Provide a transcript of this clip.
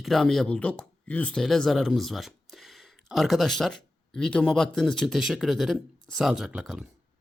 İkramiye bulduk. 100 TL zararımız var. Arkadaşlar, videoma baktığınız için teşekkür ederim. Sağlıcakla kalın.